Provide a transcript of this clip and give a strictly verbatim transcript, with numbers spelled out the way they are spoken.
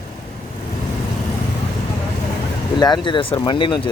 వీళ్ళు నుంచి తెస్తారు, మండి నుంచి.